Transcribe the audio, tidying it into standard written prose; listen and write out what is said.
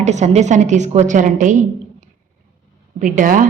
సందేశాన్ని తీసుకువచ్చారంటే, బిడ్డా.